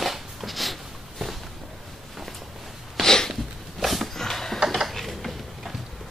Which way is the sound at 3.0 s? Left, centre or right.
Centre.